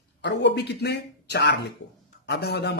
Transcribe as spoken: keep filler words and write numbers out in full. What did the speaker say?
और वो भी कितने? चार लिखो, आधा आधा।